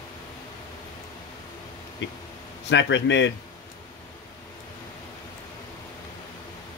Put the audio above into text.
Sniper is mid.